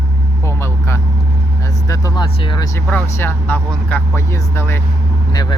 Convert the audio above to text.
Помилка. З детонацією розібрався, на гонках поїздили, не.